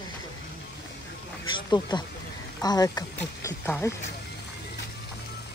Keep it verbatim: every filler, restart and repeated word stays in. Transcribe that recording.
Что-то. А это Китай.